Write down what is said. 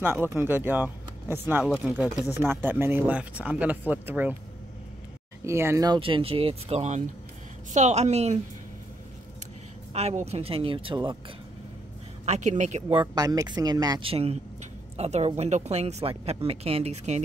Not looking good, y'all. It's not looking good because it's not that many left. I'm going to flip through. Yeah, no, Gingy, it's gone. So, I mean, I will continue to look. I can make it work by mixing and matching other window clings like peppermint candies, candy.